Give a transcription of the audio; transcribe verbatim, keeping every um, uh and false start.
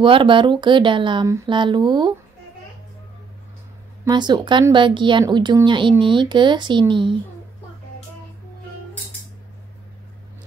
Luar baru ke dalam. Lalu masukkan bagian ujungnya ini ke sini.